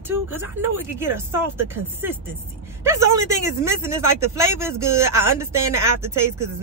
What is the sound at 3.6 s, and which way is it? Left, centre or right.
Speech, centre.